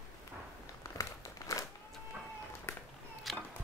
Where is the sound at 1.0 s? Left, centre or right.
Left.